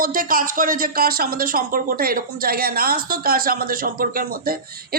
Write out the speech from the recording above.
মধ্যে কাজ করে যে কাশ আমাদের সম্পর্কটা এরকম জায়গায় না আসতো, কাশ আমাদের সম্পর্কের মধ্যে।